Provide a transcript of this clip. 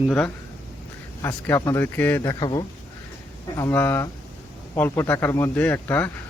বন্ধুরা, আজকে আপনাদেরকে দেখাবো আমরা অল্প টাকার মধ্যে একটা